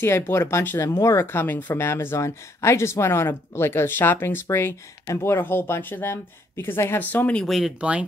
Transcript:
See, I bought a bunch of them. More are coming from Amazon. I just went on a shopping spree and bought a whole bunch of them because I have so many weighted blankets.